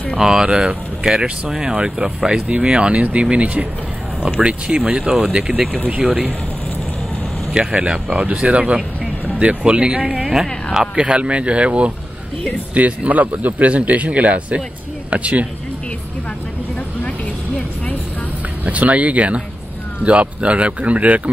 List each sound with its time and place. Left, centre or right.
0.2 s speech: centre
7.5 s speech: right
18.7 s speech: right